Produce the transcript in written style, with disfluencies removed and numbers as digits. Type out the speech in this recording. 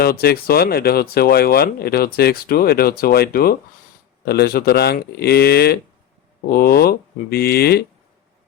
হচ্ছে x one, এটা হচ্ছে ওয়াই ওয়ান, এটা হচ্ছে এক্স টু, এটা হচ্ছে ওয়াই টু। তাহলে সুতরাং এ ও বি।